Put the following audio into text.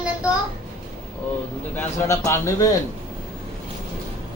নেন তো। ও, দুটো প্যান্ট একটা পান নেবেন?